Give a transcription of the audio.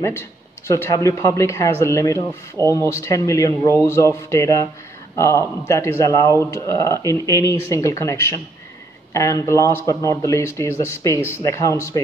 So Tableau Public has a limit of almost 10 million rows of data that is allowed in any single connection. And the last but not the least is the space, the account space.